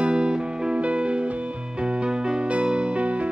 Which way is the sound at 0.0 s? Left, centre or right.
Right.